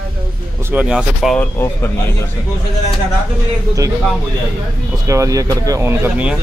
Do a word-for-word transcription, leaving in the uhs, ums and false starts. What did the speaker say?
उसके बाद यहाँ से पावर ऑफ करनी है इधर से, ठीक। उसके बाद ये करके ऑन करनी है।